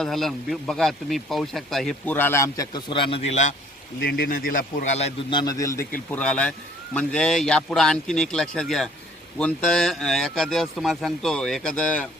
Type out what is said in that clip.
झालं. बघा, तुम्ही पाहू शकता, हे पूर आला आमच्या कसुरा नदीला, लेंडी नदीला पूर आलाय, दुधना नदीला देखील पूर आलाय. म्हणजे यापुढं आणखीन एक लक्षात घ्या, कोणतं एखाद्या वेळेस तुम्हाला सांगतो, एखादं.